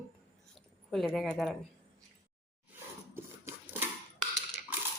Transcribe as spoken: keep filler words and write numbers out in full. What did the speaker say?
খুলে দেখায়, দাঁড়ান।